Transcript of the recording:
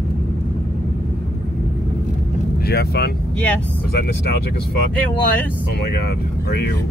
Did you have fun? Yes. Was that nostalgic as fuck? It was. Oh my god. Are you